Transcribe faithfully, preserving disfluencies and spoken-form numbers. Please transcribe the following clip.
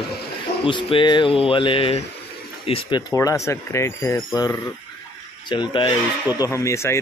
उस पे वो वाले, इस पे थोड़ा सा क्रैक है पर चलता है, उसको तो हम ऐसा ही।